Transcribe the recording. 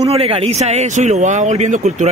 Uno legaliza eso y lo va volviendo cultural.